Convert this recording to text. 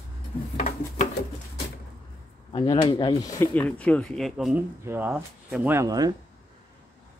안전하게 자기 새끼를 키울 수 있게끔 제가 새 모양을.